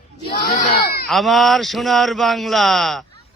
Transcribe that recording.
আমার সোনার বাংলা।